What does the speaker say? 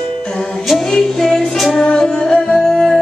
I hate this color.